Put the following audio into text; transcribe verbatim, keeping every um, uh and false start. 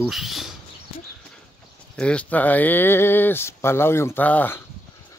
Luz. Esta es para lado donde está.